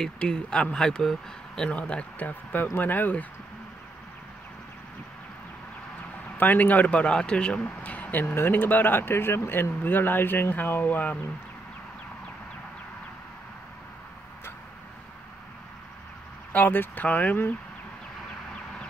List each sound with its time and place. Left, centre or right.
0.0 s speech: centre
2.2 s speech: left
6.3 s speech: left
16.5 s speech: left